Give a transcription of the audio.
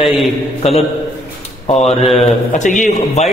है ये कलर। और अच्छा ये वाइट।